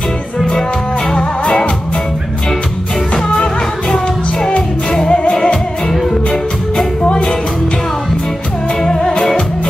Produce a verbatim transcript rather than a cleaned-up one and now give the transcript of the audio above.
Is around. The times are changing. Her voice can now be heard.